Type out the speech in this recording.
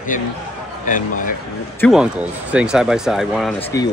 Him and my two uncles sitting side by side, one on a ski.